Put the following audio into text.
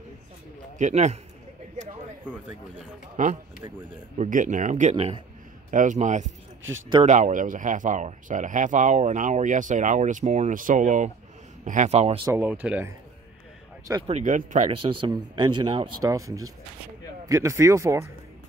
Getting there. I think we're there. Huh? I think we're there. We're getting there. I'm getting there. That was my just third hour. That was a half hour. So I had a half hour, an hour yesterday, an hour this morning, a solo, a half hour solo today. So that's pretty good. Practicing some engine out stuff and just getting a feel for.